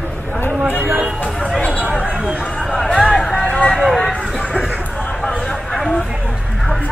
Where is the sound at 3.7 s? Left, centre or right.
Centre.